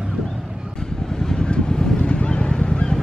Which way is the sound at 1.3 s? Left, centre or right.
Left.